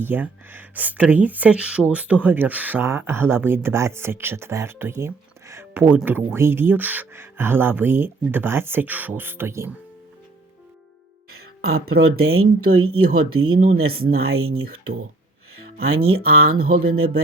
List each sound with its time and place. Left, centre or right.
0.0 s speech: centre
11.3 s speech: right
15.5 s music: right
16.0 s speech: right